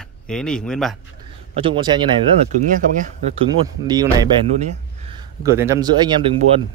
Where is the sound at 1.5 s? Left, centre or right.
Centre.